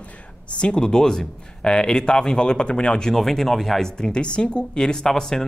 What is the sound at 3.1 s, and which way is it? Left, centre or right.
Speech, centre.